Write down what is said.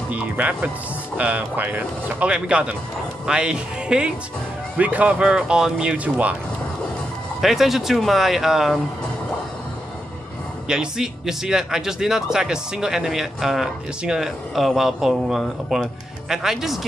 The rapid fire. Okay, we got them. I hate recover on Mewtwo Y. Pay attention to my yeah, you see that I just did not attack a single enemy, a single wild Pokemon opponent, and I just